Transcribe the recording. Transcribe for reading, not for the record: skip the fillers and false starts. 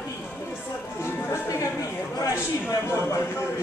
Fatti capire, però la scimmia poi.